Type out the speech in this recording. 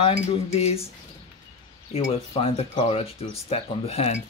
I'm doing this, he will find the courage to step on the hand.